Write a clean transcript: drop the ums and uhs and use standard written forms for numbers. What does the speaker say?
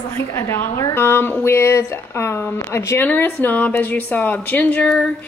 Like $1, with a generous knob, as you saw, of ginger.